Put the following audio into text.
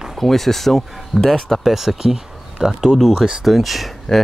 Com exceção desta peça aqui, tá? Todo o restante é